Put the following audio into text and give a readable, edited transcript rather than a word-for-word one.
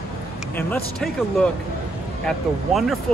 And let's take a look at the wonderful